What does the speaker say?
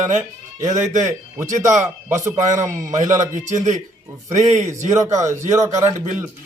ఏదైతే ఉచిత బస్సు ప్రయాణం మహిళలకు ఇచ్చింది, free zero current bill.